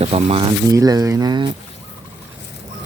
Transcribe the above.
จะประมาณนี้เลยนะ